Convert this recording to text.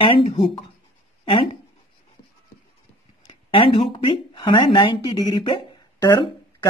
End hook भी हमें 90 degree पे टर्न।